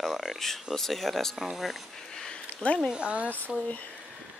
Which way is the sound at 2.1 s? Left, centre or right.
Centre.